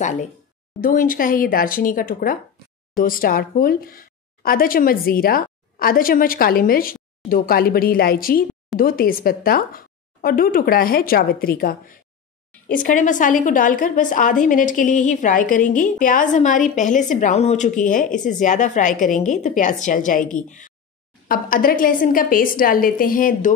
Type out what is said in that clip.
मसाले। 2 इंच का है ये दालचीनी का टुकड़ा, 2 स्टार फूल, आधा चम्मच ज़ीरा, आधा चम्मच काली मिर्च, 2 काली बड़ी इलायची, 2 तेज़पत्ता और 2 टुकड़ा है जावित्री का। इस खड़े मसाले को डालकर बस आधे मिनट के लिए ही फ्राई करेंगे। प्याज हमारी पहले से ब्राउन हो चुकी है, इसे ज़्यादा फ्राई करेंगे तो प्याज जल जाएगी। अब अदरक लहसुन का पेस्ट डाल लेते हैं। 2।